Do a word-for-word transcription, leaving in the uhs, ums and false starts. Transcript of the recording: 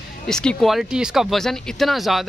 इसकी क्वालिटी, इसका वज़न इतना ज़्यादा।